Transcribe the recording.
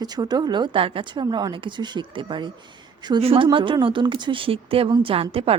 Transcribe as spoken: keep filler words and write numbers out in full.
ছোট হলেও তার কাছেও আমরা অনেক কিছু শিখতে পারি। শুধুমাত্র নতুন কিছু শিখতে এবং জানতে পারা।